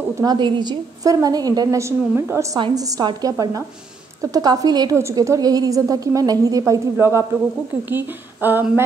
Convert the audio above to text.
उतना दे लीजिए। फिर मैंने Indian national movement और साइंस स्टार्ट किया पढ़ना। तब तक काफ़ी लेट हो चुके थे और यही रीज़न था कि मैं नहीं दे पाई थी व्लॉग आप लोगों को, क्योंकि मैं।